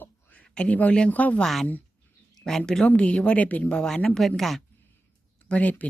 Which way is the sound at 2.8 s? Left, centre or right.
Left.